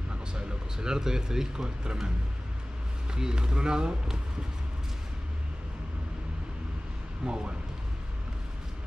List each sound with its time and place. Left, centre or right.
0.3 s speech: centre
3.2 s speech: centre
7.2 s speech: right